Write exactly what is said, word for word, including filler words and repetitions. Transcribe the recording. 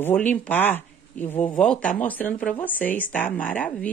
Vou limpar e vou voltar mostrando pra vocês, tá? Maravilha!